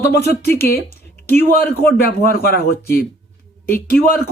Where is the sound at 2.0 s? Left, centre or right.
Left.